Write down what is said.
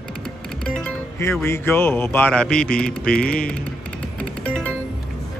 Here we go, bada bee bee bee.